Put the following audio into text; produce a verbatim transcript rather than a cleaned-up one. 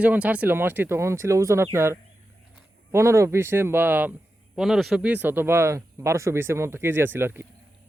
যখন ছাড়ছিল মাছটি তখন ছিল ওজন আপনার পনেরো পিসে বা পনেরোশো পিস অথবা বারোশো পিসের মতো কেজি আছিল আর কি।